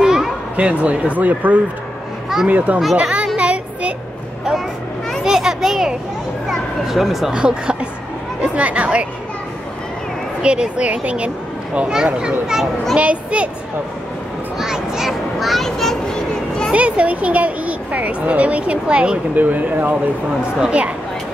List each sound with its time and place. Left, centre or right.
0.0 s a sound: centre
0.6 s a woman's voice: right
3.0 s children playing: right
3.3 s child singing: right
5.2 s children playing: centre
6.5 s speech: centre
7.3 s a woman's voice: centre
10.4 s speech: right
11.9 s a child's voice: centre
12.9 s a woman's voice: right
14.6 s children playing: centre
16.7 s a woman's voice: right
19.3 s a woman's voice: right